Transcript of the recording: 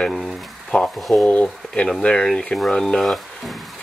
And pop a hole in them there, and you can run.